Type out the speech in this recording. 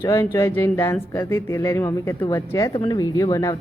ચોય ચોય જઈને ડાન્સ કરતી હતી. એટલે એની મમ્મી કે તું વચ્ચે આવે તો મને વિડીયો બનાવતા.